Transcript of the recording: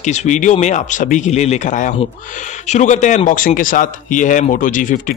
की इस वीडियो में आप सभी के लिए लेकर आया हूं। शुरू करते हैं अनबॉक्सिंग के साथ। ये है Moto G52।